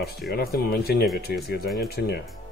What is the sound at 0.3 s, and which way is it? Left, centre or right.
Speech, left.